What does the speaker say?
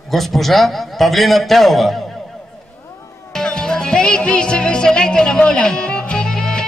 Госпожа Павлина Теова. Пейте и се веселете на воля.